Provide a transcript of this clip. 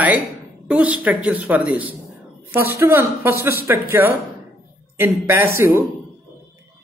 Two structures for this. First structure in passive.